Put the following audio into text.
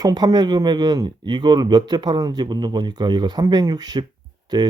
총 판매 금액은 이거를 몇 대 팔았는지 묻는 거니까 얘가 360대.